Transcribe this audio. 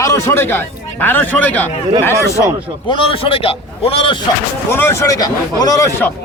1200 টাকা, 1200 টাকা, 1200, 1500 টাকা, 1500, 1500 টাকা, 1500।